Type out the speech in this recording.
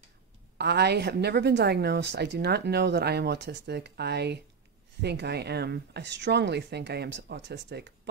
I have never been diagnosed. I do not know that I am autistic. I think I am. I strongly think I am autistic.